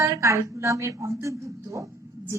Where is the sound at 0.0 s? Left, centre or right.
Right.